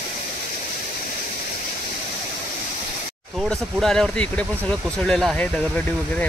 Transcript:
थोडंसं पुढं आल्यावरती इकडे पण सगळं कोसळलेलं आहे, दगडदरडी वगैरे.